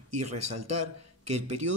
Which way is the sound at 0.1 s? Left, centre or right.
Right.